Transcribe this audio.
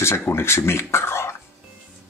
Sekunniksi mikroon.